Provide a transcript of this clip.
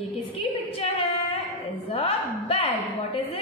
ये किसकी पिक्चर है? Is a bat. What is